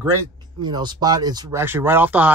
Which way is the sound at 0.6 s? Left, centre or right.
Centre.